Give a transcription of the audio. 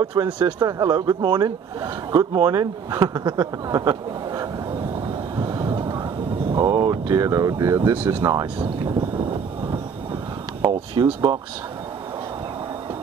Twin sister. Hello, good morning. Good morning. Oh dear, this is nice. Old fuse box.